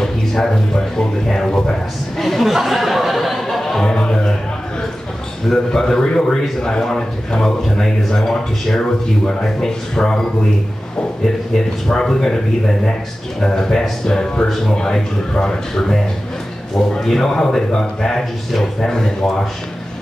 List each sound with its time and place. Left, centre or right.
0.0 s speech: centre
2.5 s a sound: centre
3.8 s music: centre
5.7 s speech: centre
11.5 s speech: centre
16.7 s speech: centre